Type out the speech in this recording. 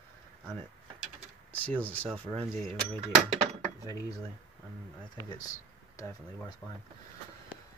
and it seals itself around the radiator very easily, and I think it's definitely worth buying.